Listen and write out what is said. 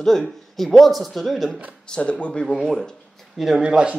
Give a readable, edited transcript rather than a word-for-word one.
To do. He wants us to do them so that we'll be rewarded. You know, in Revelation